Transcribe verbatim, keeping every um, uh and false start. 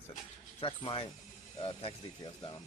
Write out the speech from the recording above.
Check my uh, tax details down.